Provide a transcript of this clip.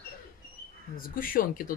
Сгущенки тут.